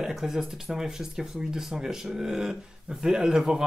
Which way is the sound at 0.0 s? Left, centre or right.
Centre.